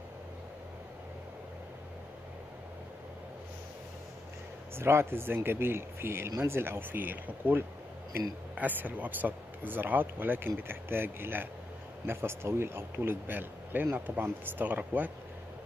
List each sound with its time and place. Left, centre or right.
4.7 s speech: right